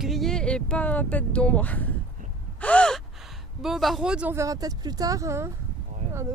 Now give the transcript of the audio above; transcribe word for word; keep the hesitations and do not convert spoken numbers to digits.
Grillé et pas un pet d'ombre. Bon bah Rhodes, on verra peut-être plus tard. Hein. Ouais. Un.